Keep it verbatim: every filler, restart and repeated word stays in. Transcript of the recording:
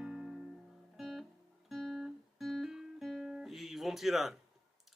E vão tirar.